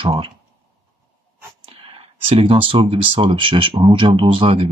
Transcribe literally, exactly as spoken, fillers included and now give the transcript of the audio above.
چوار. سێ لێکدان سالب دەبی سالب شەش و موجب دوازدە.